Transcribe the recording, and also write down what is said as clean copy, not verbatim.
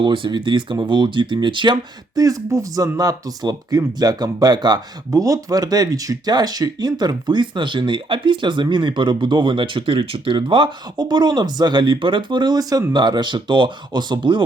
Вдалося відрізками володіти м'ячем, тиск був занадто слабким для камбека. Було тверде відчуття, що Інтер виснажений, а після заміни й перебудови на 4-4-2 оборона взагалі перетворилася на решето, особливо.